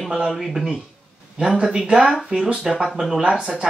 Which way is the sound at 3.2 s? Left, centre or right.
Centre.